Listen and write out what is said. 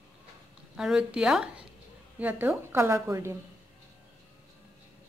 আৰু এতিয়া ইয়াতেও কালাৰ কৰি দিম।